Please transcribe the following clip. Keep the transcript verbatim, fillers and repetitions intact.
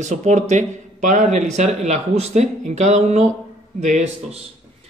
Soporte para realizar el ajuste en cada uno de estos.